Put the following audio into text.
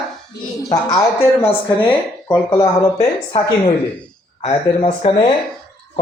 তা আয়াতের মাঝখানে কলকলা হরফে সাকিন হইলে, আয়াতের মাঝখানে।